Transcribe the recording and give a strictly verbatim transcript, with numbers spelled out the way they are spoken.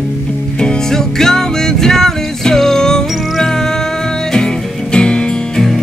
So coming down is alright.